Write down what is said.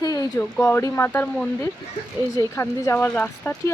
এই যে গৌরী মাতার মন্দির, এই যে এখান দিয়ে যাওয়ার রাস্তাটি।